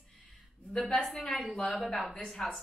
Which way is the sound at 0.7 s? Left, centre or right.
Centre.